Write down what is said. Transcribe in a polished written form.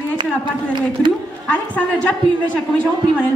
Invece la parte delle crew. Alexandra Giappì invece, come dicevamo prima, nel